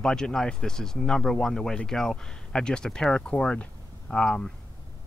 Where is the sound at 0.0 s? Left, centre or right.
Centre.